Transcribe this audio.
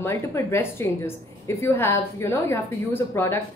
Multiple dress changes. If you have, you have to use a product.